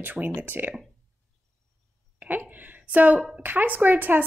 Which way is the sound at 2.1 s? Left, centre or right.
Right.